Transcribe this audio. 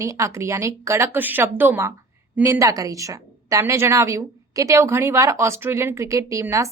આ ક્રિયાની કડક શબ્દોમાં નિંદા કરી છે. તેમણે જણાવ્યું કે તેઓ ઘણીવાર ઓસ્ટ્રેલિયન ક્રિકેટ ટીમના